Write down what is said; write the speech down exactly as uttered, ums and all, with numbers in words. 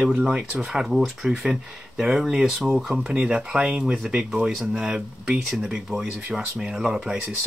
They would like to have had waterproofing. They're only a small company. They're playing with the big boys and they're beating the big boys, if you ask me, in a lot of places.